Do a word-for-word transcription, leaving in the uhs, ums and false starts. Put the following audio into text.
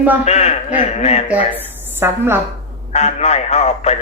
บ่ อืม เลขวิ่งแตกสำหรับ ฮานอยเขาเอาไป